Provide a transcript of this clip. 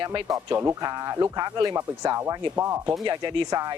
ไม่ตอบโจทย์ลูกค้า ลูกค้าก็เลยมาปรึกษาว่าเฮียป้อผมอยากจะดีไซน์